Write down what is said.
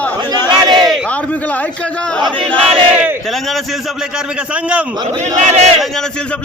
కార్మికుల ఐక్యత. Telangana civil supply కార్మిక సంఘం, తెలంగాణ సివిల్ సప్లై.